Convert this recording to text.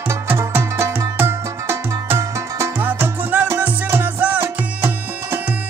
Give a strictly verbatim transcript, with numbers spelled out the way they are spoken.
ما د کونړ د سیند نظر کې.